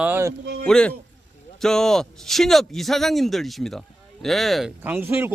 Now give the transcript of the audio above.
우리 저 신협 이사장님들이십니다. 예, 강수일.